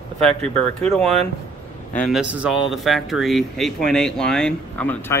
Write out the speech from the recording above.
The factory Barracuda one, and this is all the factory 8.8 line. I'm gonna tie